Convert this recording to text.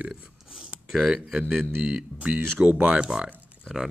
Okay, and then the b's go bye-bye. And I